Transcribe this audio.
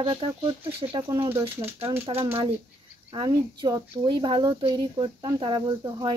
বেঁকা করতো সেটা কোনো দোষ নয়, কারণ তারা মালিক। আমি যতই ভালো তৈরি করতাম তারা বলতো হয়।